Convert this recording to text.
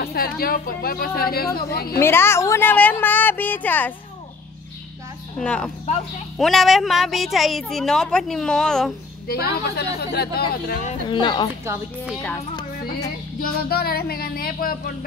Pasar yo, pues voy a pasar yo. Mira, una vez más, bichas. No. Una vez más, bicha, y si no, pues ni modo. Vamos a pasar nosotras dos otra vez. No. Sí. Yo $2 me gané por.